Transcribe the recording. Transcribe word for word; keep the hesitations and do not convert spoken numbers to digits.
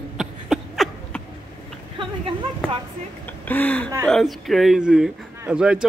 I'm like, I'm not toxic. I'm not. That's crazy. That's why I told.